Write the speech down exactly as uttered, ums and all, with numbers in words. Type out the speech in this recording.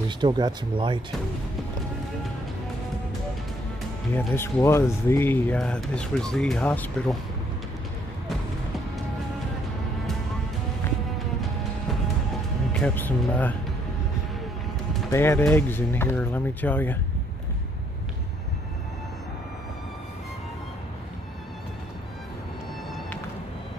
We still got some light. Yeah, this was the uh, this was the hospital. They kept some uh, bad eggs in here, let me tell you.